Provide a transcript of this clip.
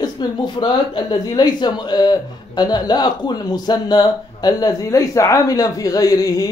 اسم المفرد الذي ليس أنا لا أقول مثنى، الذي ليس عاملا في غيره.